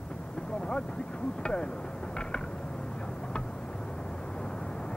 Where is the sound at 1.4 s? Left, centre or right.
Centre.